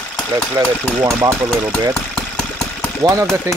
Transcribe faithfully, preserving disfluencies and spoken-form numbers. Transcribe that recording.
Let's let it to warm up a little bit. One of the things